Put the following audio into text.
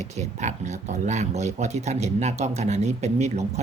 เขตภาคเหนือตอนล่าง โดยเฉพาะที่ท่านเห็นหน้ากล้องขณะนี้เป็นมีดหลวงพ่อ